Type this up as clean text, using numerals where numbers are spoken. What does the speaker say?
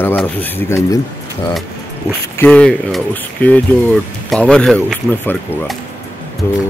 1200 CC का engine, उसके जो पावर है उसमें फ़र्क होगा। तो।